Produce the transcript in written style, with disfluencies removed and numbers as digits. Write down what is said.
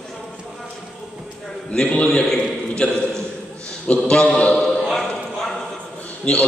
Не було ніяких побиття. От пан. Ні,